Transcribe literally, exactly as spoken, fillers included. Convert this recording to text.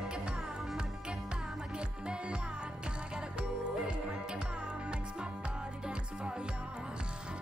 Makeba, makeba, makeba, can I get a ooh, makeba makes my body dance for ya.